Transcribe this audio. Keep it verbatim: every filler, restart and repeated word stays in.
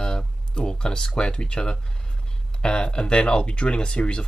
uh, or kind of square to each other. Uh, and then I'll be drilling a series of